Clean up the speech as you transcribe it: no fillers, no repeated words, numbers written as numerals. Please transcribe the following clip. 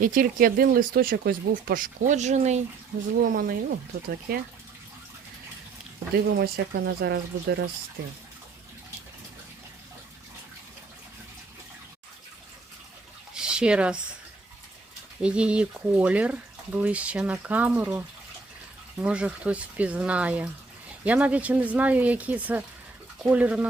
І тільки один листочок ось був пошкоджений, зломаний. Ну, то таке. Подивимося, як вона зараз буде рости. Ще раз її колір ближче на камеру. Може, хтось впізнає. Я навіть не знаю, який це колір на.